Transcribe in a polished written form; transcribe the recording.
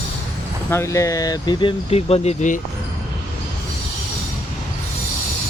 ನಾವಿಲ್ಲೇ BBMPಗೆ ಬಂದಿದ್ವಿ.